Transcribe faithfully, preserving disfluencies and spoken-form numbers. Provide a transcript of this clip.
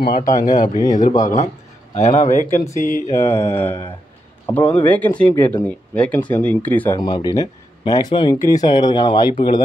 மாட்டாங்க அப்படின்னு எதிர்பார்க்கலாம். ஏன்னா வேக்கன்சி, அப்புறம் வந்து வேக்கன்சியும் கேட்டிருந்தீங்க, வேக்கன்சி வந்து இன்க்ரீஸ் ஆகுமா அப்படின்னு. மேக்ஸிமம் இன்க்ரீஸ் ஆகிறதுக்கான வாய்ப்புகள் தான்.